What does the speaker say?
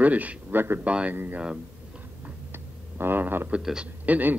British record buying, I don't know how to put this. In England.